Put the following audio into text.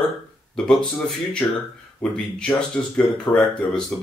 The books of the future would be just as good a corrective as the